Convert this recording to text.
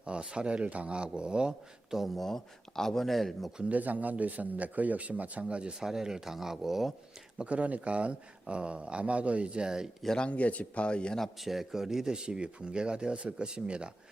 살해를 당하고 또 뭐 아브넬 뭐 군대 장관도 있었는데 그 역시 마찬가지 살해를 당하고 뭐 그러니까 아마도 이제 11개 지파의 연합체 그 리더십이 붕괴가 되었을 것입니다.